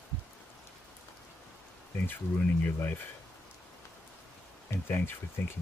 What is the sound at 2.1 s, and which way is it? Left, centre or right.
Speech, left.